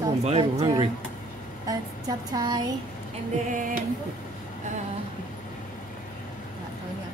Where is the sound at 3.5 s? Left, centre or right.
Right.